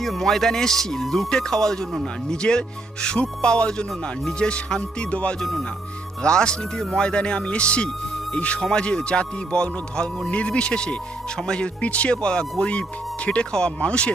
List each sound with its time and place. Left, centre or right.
0.0 s speech: centre; by 5.4 s left
5.4 s speech: centre
6.2 s speech: centre